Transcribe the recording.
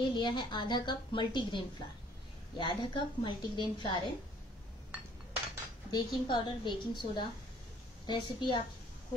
ये लिया है आधा cup multigrain flour, ये आधा cup multigrain flour है। Baking powder, baking soda, recipe आपको।